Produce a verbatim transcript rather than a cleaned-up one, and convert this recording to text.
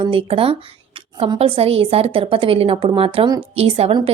ఉంది ఇక్కడ. కంపల్సరీ ఈసారి తిరుపతి వెళ్ళినప్పుడు మాత్రం ఈ సెవెన్.